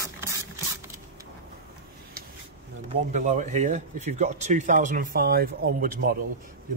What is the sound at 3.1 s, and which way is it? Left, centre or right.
Speech, right.